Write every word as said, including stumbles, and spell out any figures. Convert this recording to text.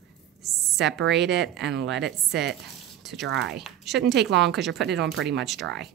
Separate it and let it sit to dry. Shouldn't take long 'cause you're putting it on pretty much dry.